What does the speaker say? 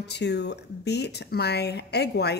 To beat my egg white.